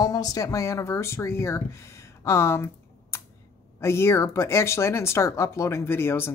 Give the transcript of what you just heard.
Almost at my anniversary here. A year, but actually I didn't start uploading videos.